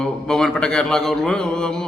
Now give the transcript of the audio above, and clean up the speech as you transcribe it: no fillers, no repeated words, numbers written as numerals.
ബഹുമാനപ്പെട്ട കേരള ഗവർണർ.